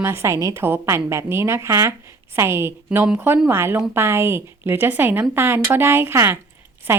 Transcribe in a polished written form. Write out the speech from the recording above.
มาใส่ในโถปั่นแบบนี้นะคะ ใส่นมข้นหวานลงไป หรือจะใส่น้ำตาลก็ได้ค่ะ ใส่